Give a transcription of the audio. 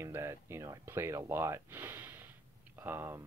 That, you know, I played a lot.